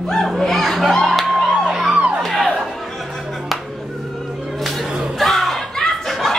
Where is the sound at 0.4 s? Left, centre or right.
Centre.